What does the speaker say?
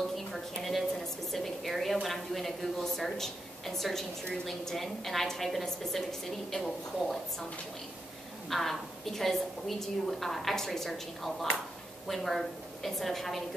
Looking for candidates in a specific area, when I'm doing a Google search and searching through LinkedIn and I type in a specific city, it will pull at some point. Because we do X-ray searching a lot when we're, instead of having to go